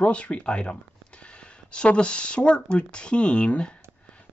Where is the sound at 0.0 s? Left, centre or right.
Centre.